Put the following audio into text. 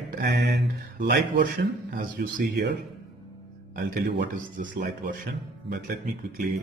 And light version, as you see here, I'll tell you what is this light version, but let me quickly